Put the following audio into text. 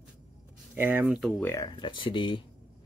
M2 Wear. Let's see the